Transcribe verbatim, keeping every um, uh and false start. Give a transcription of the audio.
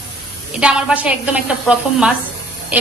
এটা আমার বাসায় একদম একটা প্রথম মাছ।